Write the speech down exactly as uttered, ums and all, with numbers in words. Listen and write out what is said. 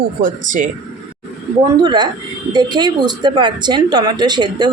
Cook হচ্ছে। বন্ধুরা, দেখেই বুঝতে পারছেন টমেটো সেদ্ধ।